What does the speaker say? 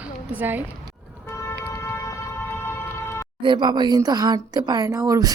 যাই। এদের বাবা কিন্তু হাঁটতে পারে না, ওর।